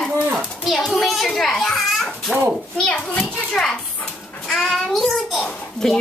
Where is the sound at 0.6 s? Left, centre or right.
Centre.